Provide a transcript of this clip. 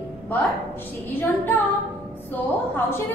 But she is on top. So how she will